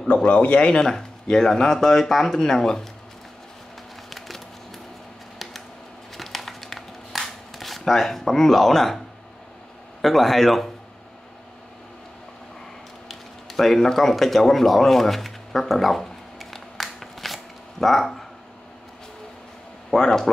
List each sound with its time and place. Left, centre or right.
0.3 s speech: left
0.6 s speech: left
6.1 s crumpling: centre
10.0 s speech: centre
13.1 s a sound: centre
20.0 s speech: centre